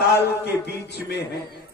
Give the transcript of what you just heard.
साल के बीच में है।